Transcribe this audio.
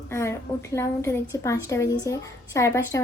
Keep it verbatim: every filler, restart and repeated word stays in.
আর উঠলাম, উঠে দেখছি পাঁচটা বেজেছে, সাড়ে পাঁচটা।